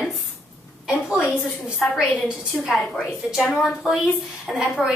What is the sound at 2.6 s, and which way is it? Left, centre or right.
A woman's voice, centre.